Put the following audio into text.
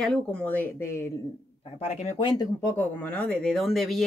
Algo como para que me cuentes un poco como, ¿no? De dónde viene.